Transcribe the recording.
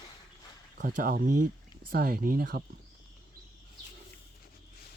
เขาจะเอามีดใส่นี้นะครับ